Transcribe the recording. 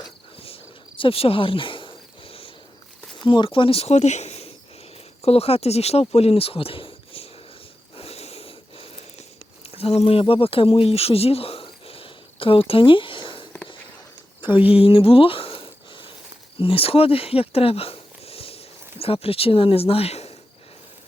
Це все гарне. Морква не сходить. Коло хати зійшла, в полі не сходить. Казала моя баба, кому її що з'їло. Кажу, та ні. Кажу, її не було. Не сходить, як треба. Яка причина, не знаю.